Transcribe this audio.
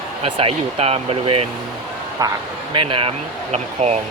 อาศัยอยู่ตามบริเวณ ปากแม่น้ำลำคลอง